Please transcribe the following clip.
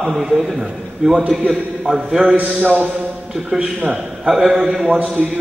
Nivedanam. We want to give our very self to Krishna, however he wants to use.